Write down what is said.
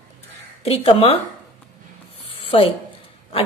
3, 5.